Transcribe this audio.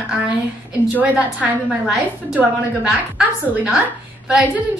I enjoyed that time in my life. Do I want to go back? Absolutely not. But I did enjoy